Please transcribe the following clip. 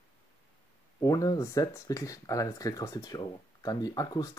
Ohne Set, wirklich allein das Gerät kostet 70 Euro. Dann die Akkus.